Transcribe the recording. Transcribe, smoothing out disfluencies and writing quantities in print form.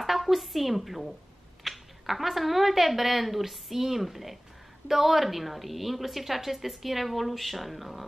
Asta cu simplu. Că acum sunt multe branduri simple. The Ordinary, inclusiv și aceste Skin Revolution.